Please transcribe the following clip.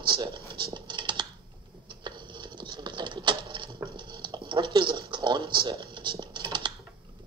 Concept. A brick is a concept.